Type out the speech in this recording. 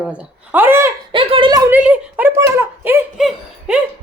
दरवाजा. अरे, ए, कडी लावलेली. अरे, पळाला. ए ए ए.